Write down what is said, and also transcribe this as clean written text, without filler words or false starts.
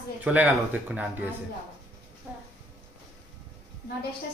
চলে গেল তো এক্ষুনি আন্টি এসে।